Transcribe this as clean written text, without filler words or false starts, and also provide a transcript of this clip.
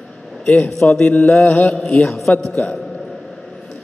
Ihfazillah yahfadka.